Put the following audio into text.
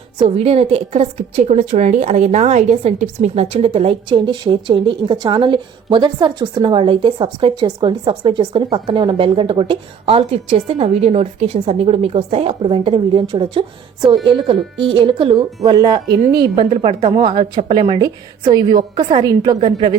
So వీడియోని అయితే ఎక్కడ స్కిప్ చేయకుండా చూడండి. అలాగే నా ideas and tips మీకు నచ్చిందైతే లైక్ చేయండి, షేర్ చేయండి. ఇంకా ఛానల్ని మొదటిసారి చూస్తున్న వాళ్ళైతే సబ్స్క్రైబ్ చేసుకోండి. సబ్స్క్రైబ్ చేసుకొని పక్కనే ఉన్న బెల్ గంట కొట్టి ఆల్ క్లిక్ చేస్తే నా వీడియో నోటిఫికేషన్స్ అన్నీ కూడా మీకు వస్తాయి. అప్పుడు వెంటనే వీడియోని చూడొచ్చు. సో ఎలుకలు, ఈ ఎలుకలు వల్ల ఎన్ని ఇబ్బందులు పడతామో చెప్పలేమండి. సో ఇవి ఒక్కసారి ఇంట్లోకి కానీ